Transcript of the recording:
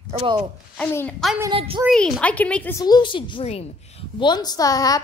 Or well, I mean, I'm in a dream. I can make this a lucid dream. Once that happens,